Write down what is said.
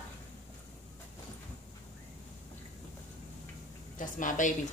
That's my baby.